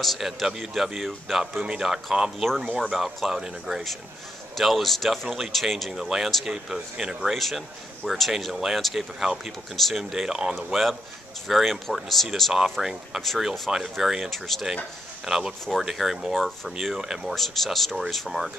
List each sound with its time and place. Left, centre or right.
0.0 s a man's voice: centre
5.9 s a man's voice: centre